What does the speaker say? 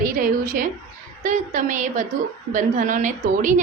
રહ્યું છે, તો તમે એ બધું બંધનોને તોડીને.